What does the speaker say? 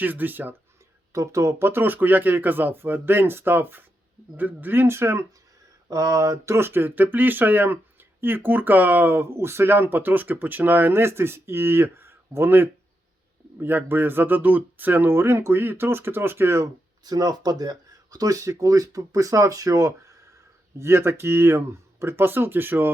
60. Тобто, потрошку, як я і казав, день став длінше, трошки теплішає, і курка у селян потрошки починає нестись, і вони якби зададуть ціну ринку, і трошки-трошки ціна впаде. Хтось колись писав, що є такі предпосилки, що